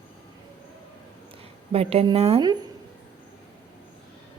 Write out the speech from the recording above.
Butter naan.